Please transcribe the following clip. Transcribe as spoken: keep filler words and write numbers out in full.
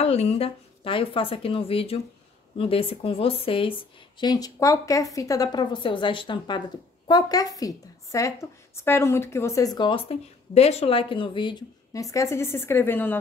Linda, tá? Eu faço aqui no vídeo um desse com vocês. Gente, qualquer fita dá pra você usar estampada, qualquer fita, certo? Espero muito que vocês gostem. Deixa o like no vídeo. Não esquece de se inscrever no nosso